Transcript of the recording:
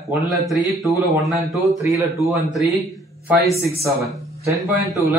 1ல 3, 2ல 1 and 2, 3ல 2 and 3, 5, 6, 7. 10.2ல.